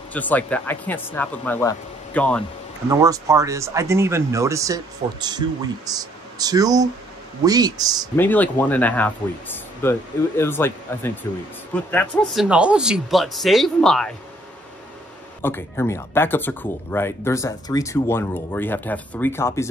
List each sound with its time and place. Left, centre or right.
0.1 s speech: centre
2.9 s speech: centre
8.2 s speech: centre
15.4 s speech: centre